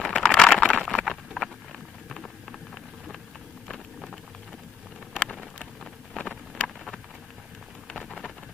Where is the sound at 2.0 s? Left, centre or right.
Centre.